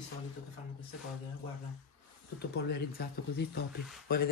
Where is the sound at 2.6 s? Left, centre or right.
Left.